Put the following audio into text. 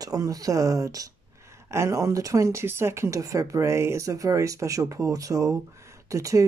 On the 3rd. And on the 22nd of February is a very special portal, the 2